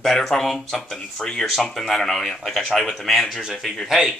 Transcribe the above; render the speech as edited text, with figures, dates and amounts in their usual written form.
Better from them, something free or something, I don't know. You know, like I tried with the managers, I figured, hey,